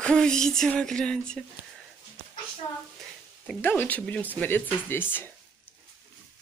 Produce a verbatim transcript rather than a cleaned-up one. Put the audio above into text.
Увидела, гляньте. Тогда лучше будем смотреться здесь.